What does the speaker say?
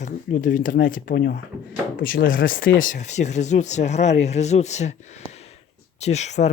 Люди в інтернеті, поняв, почали гризтися, всі гризуться, аграрії гризуться. Ті ж фермери.